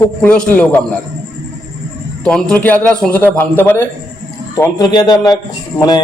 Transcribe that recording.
খুব ক্লোজ লোক আপনার। তন্ত্রক্রিয়া দ্বারা সংসারটা ভাঙতে পারে, তন্ত্রক্রিয়া দ্বারা আপনার মানে।